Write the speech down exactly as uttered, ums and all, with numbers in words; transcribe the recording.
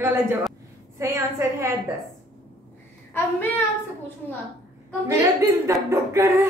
गलत जवाब। सही आंसर है दस। अब मैं आपसे पूछूंगा। मेरा दिल धक धक कर रहा है।